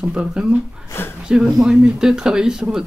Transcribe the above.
Pas vraiment. J'ai vraiment aimé travailler sur votre